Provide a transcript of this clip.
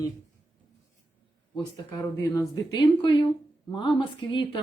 Ось така родина з дитинкою, мама з квітами.